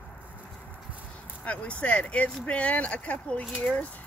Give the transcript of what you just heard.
Like we said, it's been a couple of years.